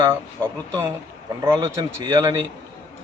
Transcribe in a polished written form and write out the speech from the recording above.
ప్రభుత్వం పునరాలోచన చేయాలని.